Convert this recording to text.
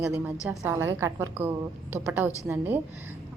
కదా ఈ మధ్య. సో అలాగే కట్ వర్క్ దుప్పటా వచ్చిందండి.